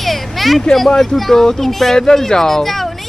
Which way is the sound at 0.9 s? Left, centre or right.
Centre.